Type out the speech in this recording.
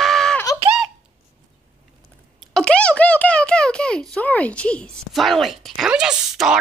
Okay. Okay. Sorry, jeez. Finally, can we just start?